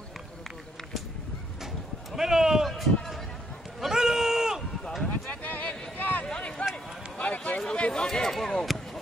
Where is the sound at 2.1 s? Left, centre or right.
Centre.